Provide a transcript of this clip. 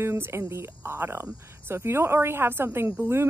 In the autumn. So if you don't already have something blooming